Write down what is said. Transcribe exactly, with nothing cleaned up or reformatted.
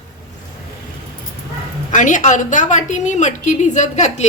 आणि अर्धा वाटी मी मटकी भिजत घातली.